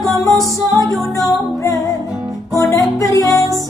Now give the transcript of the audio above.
Como soy un hombre con experiencia.